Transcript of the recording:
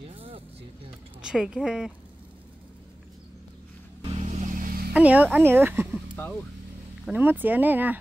Chế cái. Anh nhớ, anh nhớ. Còn nếu mất tiền này nè.